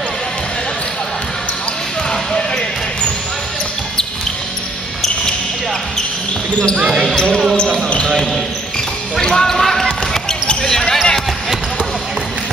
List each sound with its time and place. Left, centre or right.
2.0 s basketball bounce: left
6.8 s speech: centre
9.1 s basketball bounce: centre